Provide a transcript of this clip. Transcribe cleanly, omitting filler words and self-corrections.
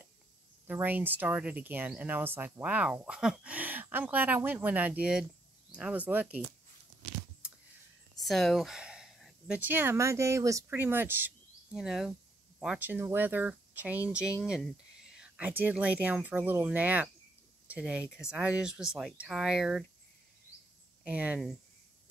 The rain started again, and I was like, wow, I'm glad I went when I did. I was lucky. So, but yeah, my day was pretty much, you know, watching the weather changing, and I did lay down for a little nap today because I just was like tired, and